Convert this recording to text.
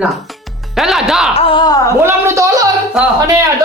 એલા જા. બોલામણું તો અલગ અને.